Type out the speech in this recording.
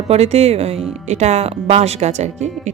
তারপরেতে এটা বাঁশ গাছ আর কি।